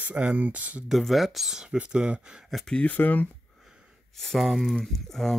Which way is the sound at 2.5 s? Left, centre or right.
Centre.